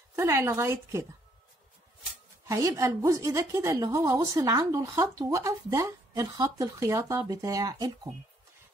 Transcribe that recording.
طلع لغاية كده. هيبقى الجزء ده كده اللي هو وصل عنده الخط ووقف، ده الخط الخياطة بتاع الكم.